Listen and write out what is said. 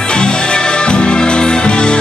(no speech)